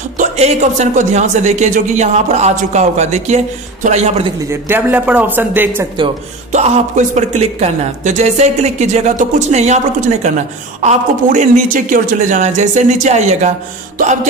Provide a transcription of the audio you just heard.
तो एक ऑप्शन को ध्यान से देखिए जो कि यहाँ पर आ चुका होगा। देखिए थोड़ा यहाँ पर देख लीजिए, डेवलपर ऑप्शन देख सकते हो। तो आपको इस पर क्लिक करना है। तो जैसे ही क्लिक कीजिएगा तो कुछ नहीं, यहाँ पर कुछ नहीं करना, आपको पूरे नीचे की ओर चले जाना है। जैसे नीचे आइएगा तो अब क्या